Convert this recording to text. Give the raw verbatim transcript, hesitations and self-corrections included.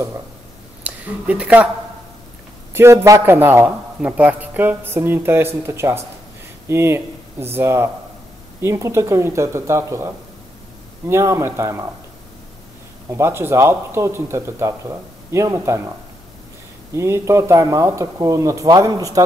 И така, тия два канала на практика са ни интересната част. И за инпута към интерпретатора нямаме таймаут. Обаче за аутпута от интерпретатора имаме таймаут. И този таймаут, ако натоварим достатъчно